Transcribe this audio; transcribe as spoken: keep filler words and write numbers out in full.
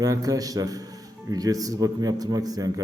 Ve arkadaşlar, ücretsiz bakım yaptırmak isteyen